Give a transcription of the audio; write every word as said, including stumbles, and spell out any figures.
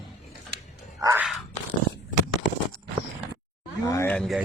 Ah! Ayan guys.